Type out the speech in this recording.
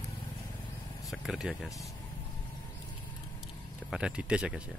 Seger dia guys. Daripada dides ya guys ya.